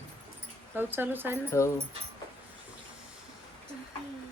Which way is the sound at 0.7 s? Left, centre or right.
Centre.